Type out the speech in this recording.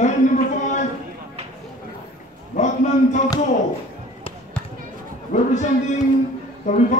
Lane number 5, Rodman Telso, representing the Republic.